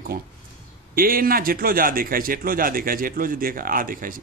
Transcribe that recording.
કોણ એના જેટલો જ આ દેખાય છે, એટલો જ આ દેખાય છે, એટલો જ આ દેખાય છે.